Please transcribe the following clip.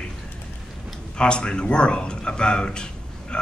Possibly in the world, about